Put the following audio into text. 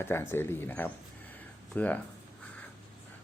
อาจารย์เสรีนะครับ เพื่อ